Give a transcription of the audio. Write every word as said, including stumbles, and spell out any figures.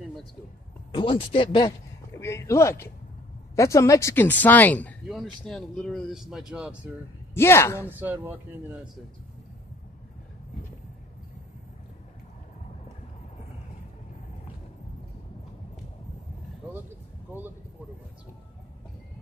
In Mexico. One step back. Look, that's a Mexican sign. You understand, literally, this is my job, sir. Yeah. You're on the sidewalk here in the United States. Go look at, go look at the border line, sir.